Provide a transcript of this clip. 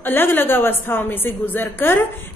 अलग अलग अवस्थाओं में से गुजर कर।